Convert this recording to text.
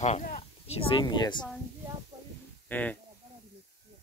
She's saying yes. Kuanzia hapo hivi barabara limechukua.